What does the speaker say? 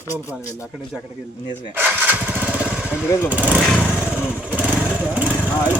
వెళ్ళి అక్కడి నుంచి అక్కడికి వెళ్ళి. నిజమే. 2 రోజులు.